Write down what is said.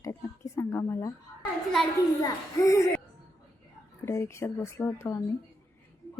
नक्की सांगा मला. इकडे रिक्षात बसलो होतो आम्ही.